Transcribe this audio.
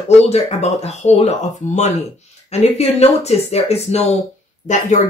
Older about a whole lot of money. And if you notice, there is no that you're